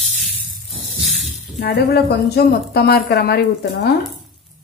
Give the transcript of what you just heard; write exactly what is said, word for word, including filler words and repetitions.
நடுவில் கொஞ்சம் மொத்தமாக இருக்கிற மாதிரி ஊற்றணும்.